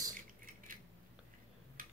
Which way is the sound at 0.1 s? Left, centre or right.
Right.